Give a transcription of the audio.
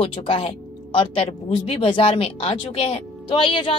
हो चुका है और तरबूज भी बाजार में आ चुके हैं। तो आइए।